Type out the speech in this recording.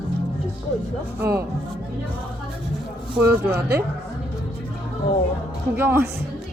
찍고 있어? 어. 보여줘야 돼? 어. 구경하시.